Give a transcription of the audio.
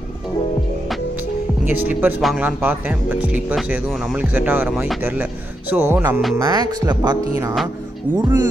இங்கே ஸ்லிப்பர்ஸ் வாங்கலான்னு பார்த்தேன். பட் ஸ்லிப்பர்ஸ் எதுவும் நம்மளுக்கு செட் ஆகிற மாதிரி தெரில. ஸோ நம்ம மேக்ஸில் பார்த்தீங்கன்னா ஒரு